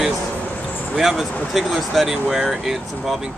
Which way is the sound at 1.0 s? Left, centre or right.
Centre.